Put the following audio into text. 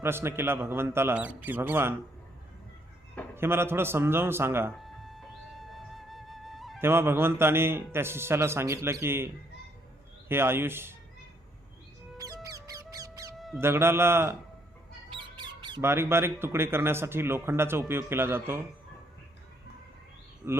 प्रश्न केला भगवंताला की भगवान, हे मला थोडं समजावून सांगा. तेव्हा भगवंताने त्या शिष्याला सांगितलं की हे आयुष, दगडाला बारीक बारीक तुकडे करण्यासाठी लोखंडाचा उपयोग केला जातो.